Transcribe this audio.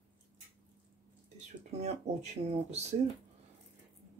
Здесь вот у меня очень много сыра.